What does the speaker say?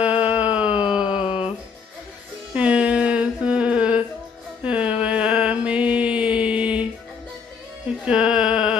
Is me go.